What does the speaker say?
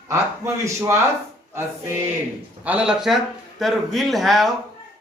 आत्मविश्वास असेल. आलं लक्षात? तर will have.